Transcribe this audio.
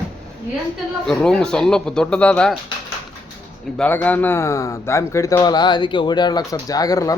Room ಸ್ವಲ್ಪ ದೊಡ್ಡದಾದ. ಬೆಳಗಾನ ದಾಮಿ ಕಡಿತಾವಲ್ಲ, ಅದಕ್ಕೆ ಓಡಾಡ್ಲಕ್ಕ ಸ್ವಲ್ಪ ಜಾಗ ಇರಲ್ಲ.